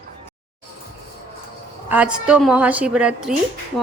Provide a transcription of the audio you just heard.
আজ তো মহাশিবরাত্রি।